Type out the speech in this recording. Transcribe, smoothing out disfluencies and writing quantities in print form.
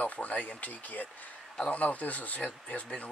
For an AMT kit. I don't know if this has been